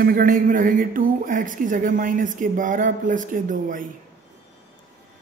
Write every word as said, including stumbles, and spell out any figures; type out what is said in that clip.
समीकरण एक में रखेंगे टू एक्स की जगह माइनस के बारह प्लस के दो वाई।